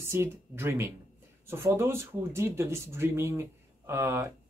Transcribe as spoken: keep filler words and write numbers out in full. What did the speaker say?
Lucid dreaming. So for those who did the lucid dreaming uh,